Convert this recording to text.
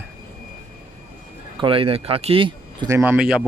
Kolejne kaki. Tutaj mamy jabłko.